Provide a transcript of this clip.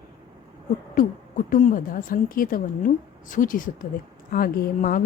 ಒಟ್ಟು ಕುಟುಂಬದ ಸಂಕೇತವನ್ನು ಸೂಚಿಸುತ್ತದೆ. ಹಾಗೆ ಮಾವಿನ.